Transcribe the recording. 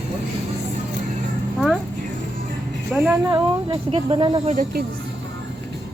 Huh? Banana, oh. Let's get banana for the kids.